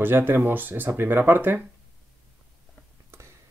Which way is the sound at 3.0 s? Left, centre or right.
Right.